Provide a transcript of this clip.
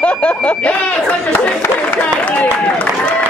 Yeah, it's like a Shakespeare tragedy.